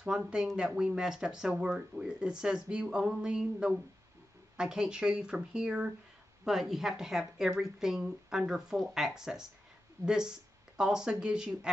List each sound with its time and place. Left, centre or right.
0.0 s speech: centre